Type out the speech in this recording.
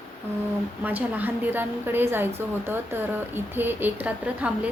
माझ्या लहान दिरांकडे जायचं होतं, तर इथे एक रात्र थांबले.